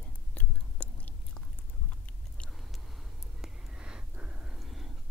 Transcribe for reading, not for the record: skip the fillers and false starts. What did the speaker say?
Halloween.